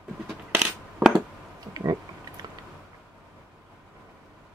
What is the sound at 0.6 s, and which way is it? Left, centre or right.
Coin, centre.